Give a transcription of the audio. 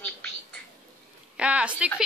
Sneak peek. Yeah, sneak peek.